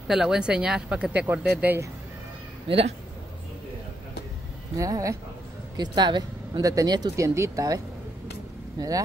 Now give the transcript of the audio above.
Te la voy a enseñar para que te acordes de ella. Mira. Mira, ve. Aquí está, ve. Donde tenías tu tiendita, ve. Mira.